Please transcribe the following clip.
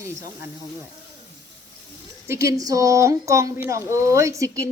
นี่สองอันของเอื้อย สิกินสองกล่องพี่น้องเอ้ย สิกิน